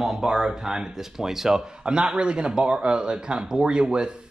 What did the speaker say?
On borrowed time at this point, so I'm not really going to kind of bore you with